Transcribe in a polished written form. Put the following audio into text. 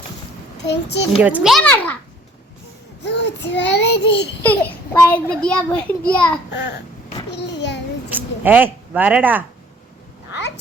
Pencil. இங்கே வச்சுக்கோ. வேணாம். பயந்துட்டியா பயந்துட்டியா? இல்லையா? ஏய் வரடா.